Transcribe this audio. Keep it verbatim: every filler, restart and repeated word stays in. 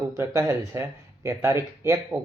રૂપે કહેલ છે કે તારીખ એક.